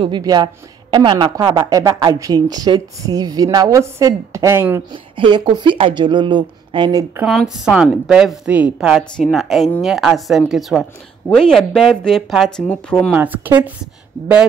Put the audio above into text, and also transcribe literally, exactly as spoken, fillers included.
Obi bia ɛma n'akɔ aba ɛba Adwenkyerɛ T V na wose dɛn? Ɛyɛ Kofi Adjorlolo ɛne ne grandson birthday party na ɛnyɛ asɛm ketewa. Wei yɛ birthday party mu promax kids birthday.